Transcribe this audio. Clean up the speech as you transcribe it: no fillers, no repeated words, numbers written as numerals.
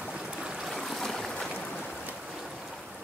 (no speech)